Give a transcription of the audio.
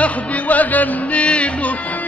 وحدي واغنيله.